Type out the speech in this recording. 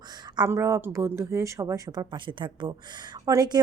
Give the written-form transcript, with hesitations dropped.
আমরাও বন্ধু হয়ে সবাই সবার পাশে থাকবো। অনেকে।